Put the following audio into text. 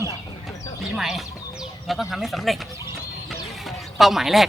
ปีใหม่ เราต้องทำให้สำเร็จ เป้าหมายแรก